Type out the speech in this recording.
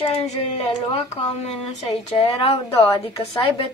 Challenge-urile lua ca oameni, însă aici erau două, adică să aibă.